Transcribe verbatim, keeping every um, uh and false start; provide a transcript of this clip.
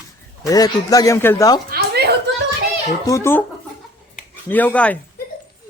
हे कुठला गेम खेळता हो? तू तू मी येऊ काय?